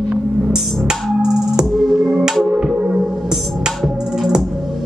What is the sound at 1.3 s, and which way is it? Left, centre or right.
Music, centre.